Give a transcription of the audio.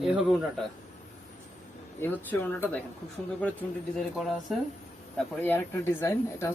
এই হবে ওড়নাটা, এই হচ্ছে ওড়নাটা দেখেন খুব সুন্দর করে চুনরি ডিজাইন করা আছে। তারপরে এই আরেকটা ডিজাইন, এটা।